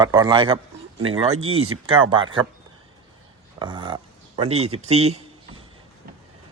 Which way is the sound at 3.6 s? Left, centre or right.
Centre.